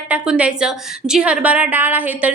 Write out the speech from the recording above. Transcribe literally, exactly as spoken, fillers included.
टाकून द्यायचं. जी हरभरा डाळ आहे तर.